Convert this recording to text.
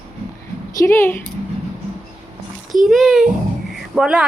কিরে কিরে বলো।